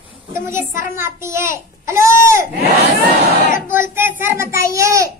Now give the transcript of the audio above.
तो मुझे शर्म आती है। हेलो, जब बोलते हैं सर बताइए।